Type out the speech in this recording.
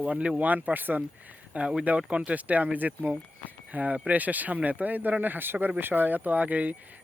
Only one person, without কন্টেস্টে আমি জিতবো, হ্যাঁ, প্রেসের সামনে। তো এই ধরনের হাস্যকর বিষয় এত আগেই।